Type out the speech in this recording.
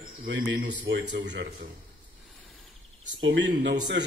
V imenu svojcev žrtev. Spomin na vse.